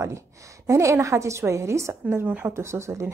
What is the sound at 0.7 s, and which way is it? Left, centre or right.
A woman's voice, right.